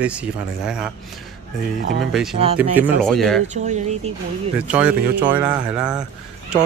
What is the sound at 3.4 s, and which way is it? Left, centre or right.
Speech, right.